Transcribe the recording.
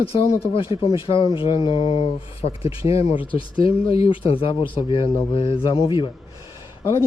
Co, no to właśnie pomyślałem, że no faktycznie może coś z tym, no i już ten zawór sobie nowy zamówiłem. Ale nie.